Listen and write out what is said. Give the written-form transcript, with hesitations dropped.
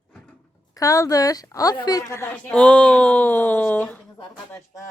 Kaldır. Aferin. Oo. Hoş geldiniz arkadaşlar.